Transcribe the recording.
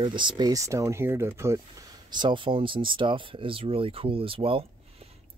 The space down here to put cell phones and stuff is really cool as well.